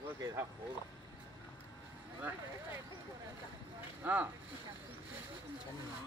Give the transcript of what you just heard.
我给他猴子，来，啊。